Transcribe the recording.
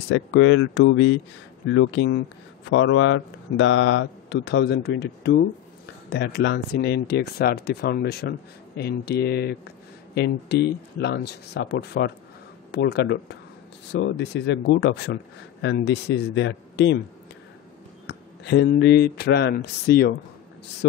Equal to be looking forward the 2022 that launch in NTX Aarti Foundation NT launch support for Polkadot. So this is a good option, and this is their team. Henry Tran CEO. So.